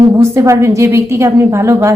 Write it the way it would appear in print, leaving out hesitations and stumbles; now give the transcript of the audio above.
বুঝতে পারবেন যে ব্যক্তিকে আপনি ভালোবাসেন।